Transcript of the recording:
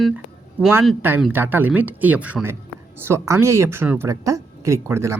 One time data limit এই অপশনে। So আমি এই অপশনের উপর একটা ক্লিক করে দিলাম।